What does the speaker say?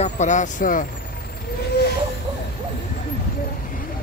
A praça.